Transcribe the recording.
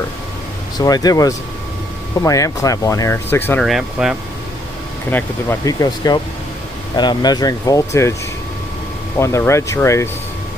So what I did was put my amp clamp on here, 600 amp clamp, connected to my Picoscope, and I'm measuring voltage on the red trace.